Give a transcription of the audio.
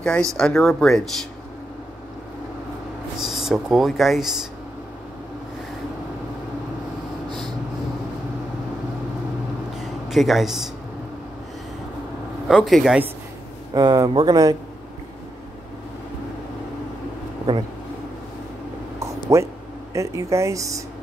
Guys, under a bridge. This is so cool, you guys. Okay, guys. Okay, guys. We're gonna quit it, you guys.